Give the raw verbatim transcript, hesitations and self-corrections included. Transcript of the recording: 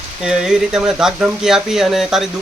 એ- એવી રીતે મને ધાક ધમકી આપી અને તારી.